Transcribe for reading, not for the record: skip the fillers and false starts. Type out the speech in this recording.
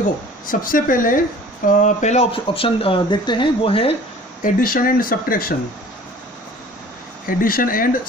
देखो सबसे पहले पहला ऑप्शन देखते हैं, वो है addition and subtraction. Addition and